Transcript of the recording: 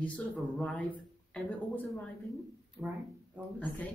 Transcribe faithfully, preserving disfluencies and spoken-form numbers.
You sort of arrive, and we're always arriving. Right. Always. Okay.